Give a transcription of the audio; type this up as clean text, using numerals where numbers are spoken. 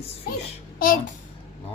Fish. X.